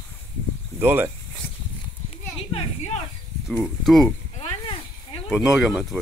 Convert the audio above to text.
Dole. Imaš još? Tu, tu. Lana, evo. Pod nogama tvoj.